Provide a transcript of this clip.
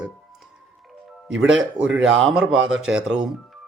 ഇവിടെ ഒരു രാമർപാദ ക്ഷേത്രവും.